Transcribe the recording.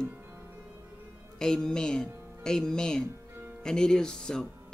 Amen. Amen. And it is so.